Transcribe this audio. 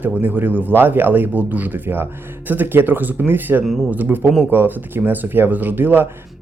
Вони горіли в лаві, але їх було дуже дофіга. Все-таки я трохи зупинився, ну, зробив помилку, але все-таки мене Софія возродила.